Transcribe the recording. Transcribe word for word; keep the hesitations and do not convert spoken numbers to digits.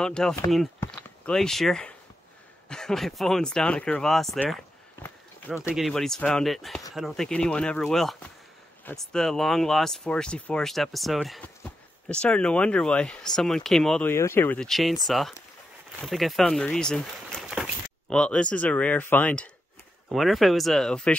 Mount Delphine Glacier. My phone's down a crevasse there. I don't think anybody's found it. I don't think anyone ever will. That's the long lost Foresty Forest episode. I'm starting to wonder why someone came all the way out here with a chainsaw. I think I found the reason. Well, this is a rare find. I wonder if it was an official